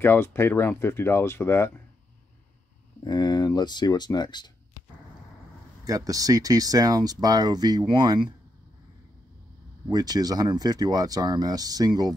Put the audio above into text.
I was paid around $50 for that. And let's see what's next. Got the CT Sounds Bio V1, which is 150 watts RMS, single